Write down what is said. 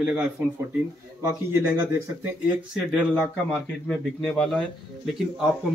मिलेगा आईफोन 14। बाकी ये लहंगा देख सकते हैं, 1 से 1.5 लाख का मार्केट में बिकने वाला है, लेकिन आपको।